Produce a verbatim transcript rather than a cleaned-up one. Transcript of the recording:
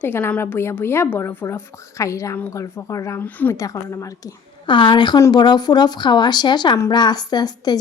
তো এখানে আমরা বইয়া বইয়া বরফ বরফ খাইরাম, গল্প করলাম, মিতা করলাম আর কি। আর এখন বরফ উরফ খাওয়া শেষ, আমরা আস্তে আস্তে।